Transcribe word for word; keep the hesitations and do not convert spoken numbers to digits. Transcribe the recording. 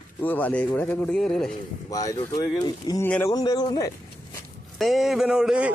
വലയെ കൂടെ ഒക്കെ കൂടി കയറിയല്ലേ? വായിലോട്ട് പോയി. ഇങ്ങനെ കൊണ്ടേ കൊണ്ടേ ഇവനോട്.